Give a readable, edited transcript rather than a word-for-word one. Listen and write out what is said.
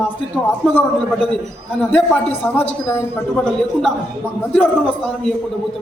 అస్తిత్వం, ఆత్మగౌరవం నిలబడ్డది. కానీ అదే పార్టీ సామాజిక న్యాయానికి కట్టుబడి లేకుండా మాకు మంత్రివర్గంలో స్థానం ఇవ్వకుండా పోతే.